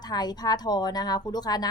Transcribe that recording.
ไทยผ้าทอนะคะ คุณลูกค้านะ